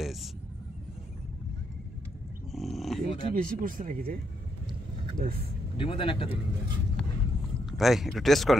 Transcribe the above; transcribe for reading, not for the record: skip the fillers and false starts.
তেল কি বেশি পড়ছে নাকি রে? ব্যাস। ডিমও দেন একটা তুলি। ভাই একটু টেস্ট করেন।